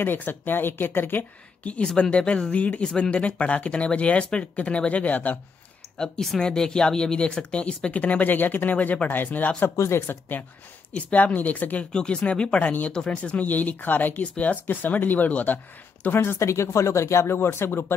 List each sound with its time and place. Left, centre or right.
0.0 s speech: left
1.6 s speech: left
5.9 s speech: centre; by 9.5 s left
9.8 s speech: left
10.0 s speech: left
11.9 s speech: centre
16.2 s speech: left